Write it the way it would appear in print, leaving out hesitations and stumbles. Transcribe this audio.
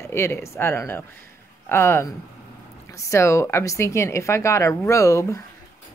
It is. I don't know. So I was thinking if I got a robe,